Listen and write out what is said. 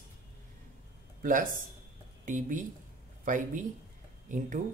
Plus TB phi B into.